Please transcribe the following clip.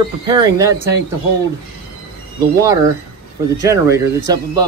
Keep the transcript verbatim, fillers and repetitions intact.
We're preparing that tank to hold the water for the generator that's up above.